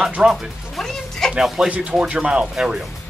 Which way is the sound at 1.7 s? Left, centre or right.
Right.